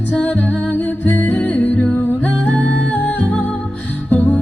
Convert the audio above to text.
사랑이 필요해요.